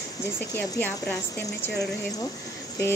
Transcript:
जैसे कि अभी आप रास्ते में चल रहे हो, फिर।